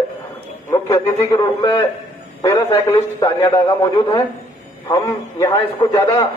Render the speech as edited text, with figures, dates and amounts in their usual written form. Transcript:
मुख्य अतिथि के रूप में पैरा साइकिलिस्ट तानिया डागा मौजूद हैं। हम यहाँ इसको ज्यादा।